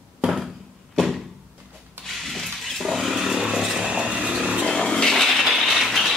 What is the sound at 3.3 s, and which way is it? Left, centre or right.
Chainsaw, centre.